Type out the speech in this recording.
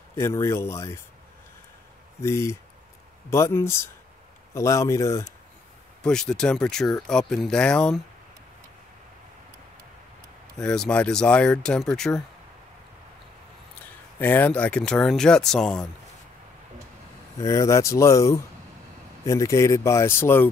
in real life. The buttons allow me to push the temperature up and down. There's my desired temperature. And I can turn jets on. There, that's low, indicated by slow